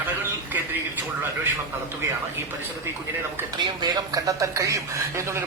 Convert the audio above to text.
കടകളിൽ കേന്ദ്രീകരിച്ചുകൊണ്ടുള്ള അന്വേഷണം നടത്തുകയാണ്. ഈ പരിസരത്ത് ഈ കുഞ്ഞിനെ നമുക്ക് എത്രയും വേഗം കണ്ടെത്താൻ കഴിയും എന്നുള്ളൊരു.